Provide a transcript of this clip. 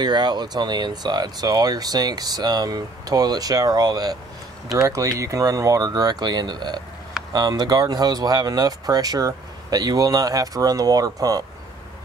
Your outlets on the inside, so all your sinks, toilet, shower, all that. Directly, you can run water directly into that. The garden hose will have enough pressure that you will not have to run the water pump.